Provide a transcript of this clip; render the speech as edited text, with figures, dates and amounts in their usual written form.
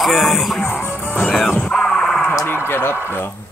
Okay. Yeah. How do you get up though?